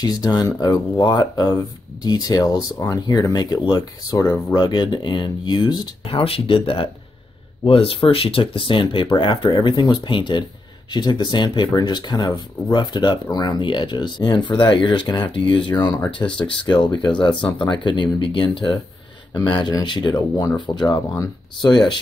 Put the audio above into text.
She's done a lot of details on here to make it look sort of rugged and used. How she did that was, first she took the sandpaper after everything was painted. She took the sandpaper and just kind of roughed it up around the edges. And for that, you're just going to have to use your own artistic skill, because that's something I couldn't even begin to imagine, and she did a wonderful job on. So yeah, she